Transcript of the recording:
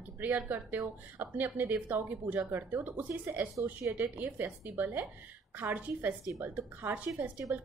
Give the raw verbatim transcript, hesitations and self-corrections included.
की प्रेयर करते हो, अपने अपने देवताओं की पूजा करते हो, तो उसी से एसोसिएटेड ये फेस्टिवल है खरची फेस्टिवल। तो खारची फेस्टिवल।